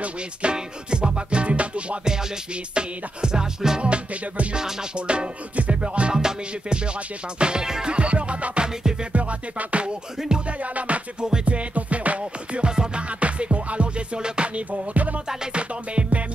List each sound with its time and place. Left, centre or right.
0.0 s music: right
3.8 s music: right
7.3 s music: right
7.9 s music: right
11.1 s music: right
11.4 s music: right
13.2 s music: right
15.2 s music: right